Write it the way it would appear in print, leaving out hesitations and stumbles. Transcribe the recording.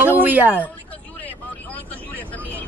Where we at? Only 'cause you there, Brody. Only 'cause you there for me.